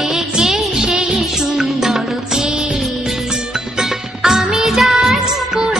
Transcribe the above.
কে সেই সুন্দর কে? আমি।